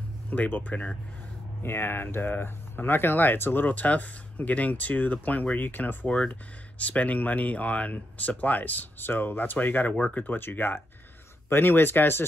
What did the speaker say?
label printer. And I'm not gonna lie, it's a little tough getting to the point where you can afford spending money on supplies. So that's why you got to work with what you got. But anyways, guys,